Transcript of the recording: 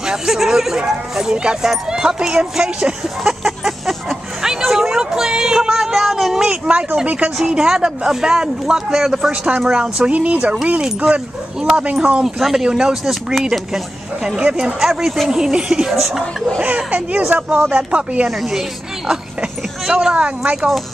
Absolutely. Because he's got that puppy impatience. I know you want to play. Come on down and meet Michael, because he'd had a bad luck there the first time around, so he needs a really good, loving home, somebody who knows this breed and can give him everything he needs and use up all that puppy energy. Okay, so long, Michael.